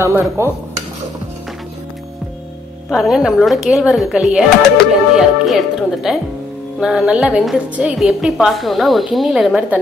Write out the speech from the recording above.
இருக்கும். பாருங்கள், நம்மளோட கேழ்வரகு களியை அடுப்புலேருந்து இறக்கி எடுத்துகிட்டு வந்துட்டேன். நான் நல்லா வெந்துருச்சு. இது எப்படி பார்க்கணுன்னா, ஒரு கிண்ணியில் இது மாதிரி தண்ணி.